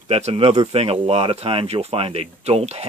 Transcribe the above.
That's another thing a lot of times you'll find they don't